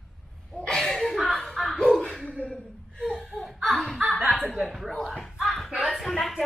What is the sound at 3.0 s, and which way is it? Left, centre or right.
Laughter, centre.